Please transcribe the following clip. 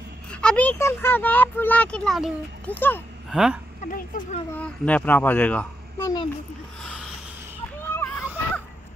अभी एकदम आ गया, बुला के ला रही हूँ, ठीक है? हैं? अभी एकदम आ गया। नहीं, अपना आप आ जाएगा। नहीं, मैं।